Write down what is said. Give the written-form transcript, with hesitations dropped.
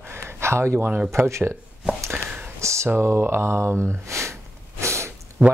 how you want to approach it. So what